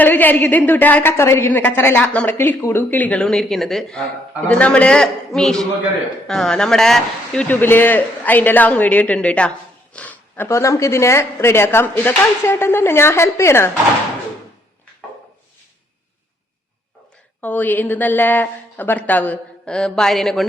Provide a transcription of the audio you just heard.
നിങ്ങൾ വിചാരിക്കുന്നത് എന്തുട്ടാ കച്ചറ ഇരിക്കുന്നത്? കച്ചറല്ല, നമ്മുടെ കിളിക്കൂടും കിളികളും ഇരിക്കുന്നത്. ഇത് നമ്മള് നമ്മുടെ യൂട്യൂബില് അതിന്റെ ലോങ് വീഡിയോ ഇട്ടുണ്ട് കേട്ടാ. അപ്പൊ നമുക്കിതിനെ റെഡിയാക്കാം. ഇതൊക്കെ ചേട്ടൻ തന്നെ ഞാൻ ഹെൽപ്പ് ചെയ്യണ. ഓ, എന്ത് നല്ല ഭർത്താവ്, ഭാര്യനെ കൊണ്ട്.